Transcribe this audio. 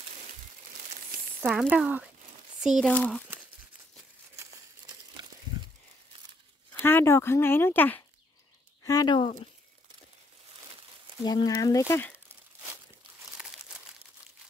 สามดอก สี่ดอก ห้าดอกข้างในเนาะจ้ะ ห้าดอก อย่างงามเลยจ้ะ